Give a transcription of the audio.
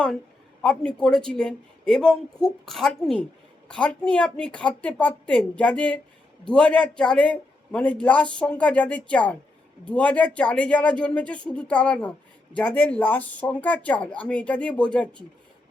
আপনি করেছিলেন এবং খুব খাটনি খাটনি আপনি খাটতে পারতেন। যাদের 2004-এ মানে লাস্ট সংখ্যা যাদের 4, 2004-এ যারা জন্মেছে শুধু তারা না, যাদের লাস্ট সংখ্যা 4, আমি এটা দিয়ে বোঝাচ্ছি।